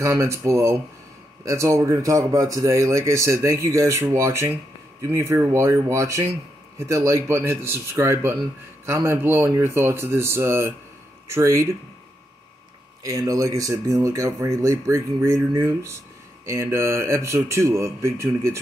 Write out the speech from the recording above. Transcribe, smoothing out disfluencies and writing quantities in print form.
Comments below. That's all we're going to talk about today. Like I said, thank you guys for watching. Do me a favor while you're watching. Hit that like button, hit the subscribe button. Comment below on your thoughts of this trade. And like I said, be on the lookout for any late-breaking Raider news. And episode 2 of Big Tuna Gets